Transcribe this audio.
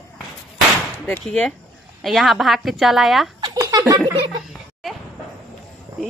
देखिए यहाँ भाग के चल आया।